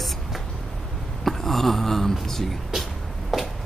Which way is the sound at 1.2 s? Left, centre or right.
Centre.